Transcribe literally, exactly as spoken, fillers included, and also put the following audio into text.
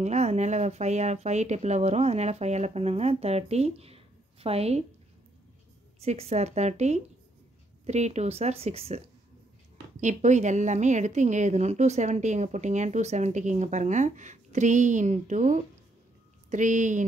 அதனால் five five டேப்பில் வரும். அதனால் ஃபைவால் பண்ணுங்கள். Thirty five six are thirty, three two are six. இப்போ இதெல்லாமே எடுத்து இங்கே எழுதணும். டூ செவன்ட்டி எங்கே போட்டிங்க? டூ செவன்ட்டிக்கு இங்கே பாருங்கள், three into three.